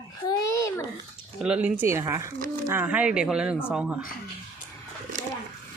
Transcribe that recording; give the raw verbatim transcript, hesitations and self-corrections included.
เฮ้ยมัน เป็นรสลิ้นจี่นะคะ อ่า ให้เด็กๆคนละหนึ่งซองค่ะ